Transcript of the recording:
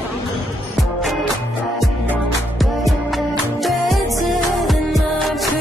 Better than my.